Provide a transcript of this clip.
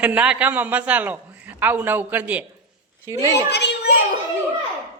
નાખ આમાં મસાલો, આવું ને આવું કરી દે. શિવ લઈ લે.